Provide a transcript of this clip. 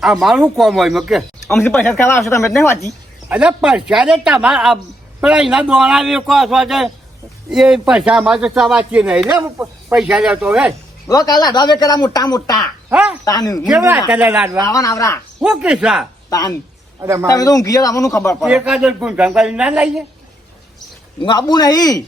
આ મારું કોમ હોય મેં કે. અમથી પૈસા ખાવા આવશો તમે જ નહીં વાંચી. અરે પૈસા ને તમારા પેલા એના દોણા વેચો છો છે, એ પૈસા અમારે તો ચવાચી નહીં લે, હું પૈસા લેતો હે. લો કાલ લાડવા બે કરા મોટા મોટા. હા. તાન. કેવડા તને લાડવા? આવા આવરા. હું કિસ્સા? તાન. અરે તમે તો ઊંઘી જાઓ, તમને ખબર પડે. એકાદ ગુંઠામ કરી ના લઈએ. હું આબુ નહીં.